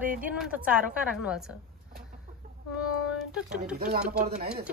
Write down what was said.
दिनु नि त चारो कहाँ राख्नु भएको छ? भित्र जानु पर्दैन है।